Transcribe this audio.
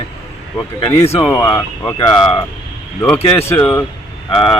ఒక కనీసం ఒక లోకేష్.